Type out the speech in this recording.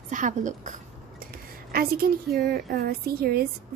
So have a look. As you can see here is